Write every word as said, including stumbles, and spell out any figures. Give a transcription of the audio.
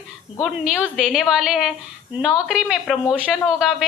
Good news देने वाले हैं। नौकरी में प्रमोशन होगा।